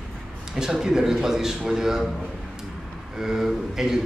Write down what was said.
És hát kiderült az is, hogy együtt.